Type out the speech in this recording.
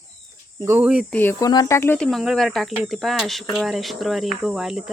गहू येते कोणवार टाकले होते? मंगळवार टाकले होते. पहा, शुक्रवार आहे, शुक्रवारी गहू आले तर.